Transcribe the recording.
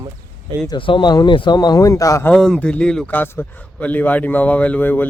એ તો સોમાહું નહીં, સોમાહું હોય ને તો આ હંધ લીલું કાસ હોય, ઓલી વાડીમાં વાવેલું હોય, ઓલી.